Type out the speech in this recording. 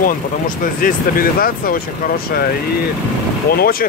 Потому что здесь стабилизация очень хорошая, и он очень